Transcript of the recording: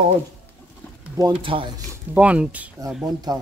Called bond tiles. Bond. Bond tiles.